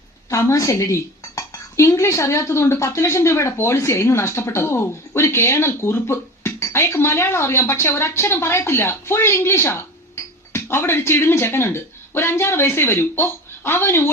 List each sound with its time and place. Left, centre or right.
0.3 s speech: left